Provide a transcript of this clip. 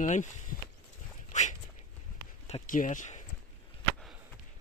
थाकियो यार।